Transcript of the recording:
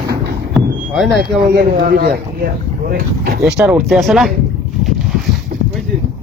হয় না, কেমন জানি ঘুরি দিয়া। স্টার উঠতে আছে না?